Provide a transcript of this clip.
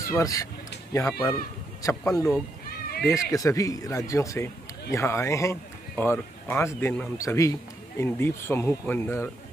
इस वर्ष यहाँ पर 56 लोग देश के सभी राज्यों से यहाँ आए हैं और 5 दिन हम सभी इन द्वीप समूह के अंदर।